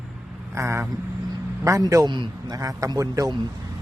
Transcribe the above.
บ้านดมนะคะตำบลดม